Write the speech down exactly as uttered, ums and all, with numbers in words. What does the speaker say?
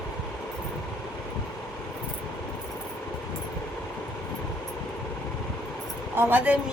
আমাদের।